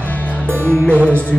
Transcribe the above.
Mens du.